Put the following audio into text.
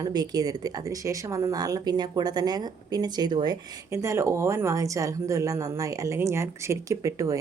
Bake ചെയ്തെടുത്ത്. അതിന് ശേഷം വന്ന നാളിന് പിന്നെ കൂടെ തന്നെ അങ്ങ് പിന്നെ ചെയ്തു പോയെ. എന്തായാലും ഓവൻ വാങ്ങിച്ച അൽഹംദുലില്ലാ നന്നായി, അല്ലെങ്കിൽ ഞാൻ ശരിക്കും പെട്ടുപോയി.